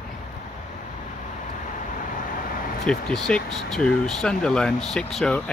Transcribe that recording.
56 to Sunderland 608.